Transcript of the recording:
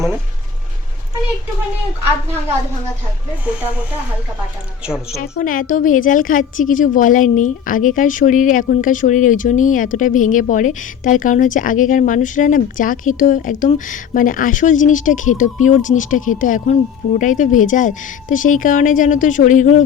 মানে? মানে একটুখানি আধ ভাঙা আধ ভাঙা থাকবে, গোটা গোটা হালকা বাটা বাটা। চলো চলো। এখন এত ভেজাল খাচ্ছি কিছু বলার নেই। আগেকার শরীরে এখনকার শরীরে ওই জন্যই এতটা ভেঙে পড়ে। তার কারণ হচ্ছে আগেকার মানুষরা না যা খেত একদম মানে আসল জিনিসটা খেত, পিওর জিনিসটা খেত। এখন পুরোটাই তো ভেজাল, তো সেই কারণে যেন তো শরীরগুলো।